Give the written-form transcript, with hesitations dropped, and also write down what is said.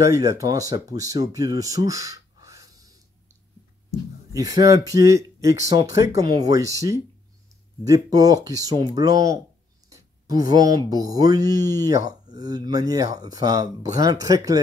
Il a tendance à pousser au pied de souche. Il fait un pied excentré, comme on voit ici. Des pores qui sont blancs, pouvant brunir de manière, enfin, brun très clair.